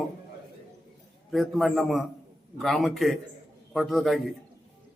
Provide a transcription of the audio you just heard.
ಪ್ರಯತ್ನ ಮಾಡಿ ನಮ್ಮ ಗ್ರಾಮಕ್ಕೆ ಕೊಟ್ಟದಕ್ಕಾಗಿ.